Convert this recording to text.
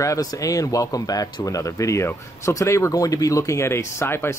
Travis, and welcome back to another video. So today we're going to be looking at a side-by-side